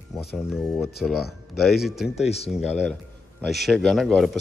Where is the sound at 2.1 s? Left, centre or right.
Centre.